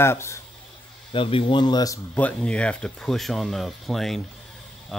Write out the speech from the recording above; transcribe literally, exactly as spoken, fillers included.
That'll be one less button you have to push on the plane.